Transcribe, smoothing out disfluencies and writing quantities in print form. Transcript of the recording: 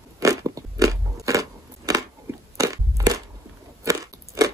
(no speech)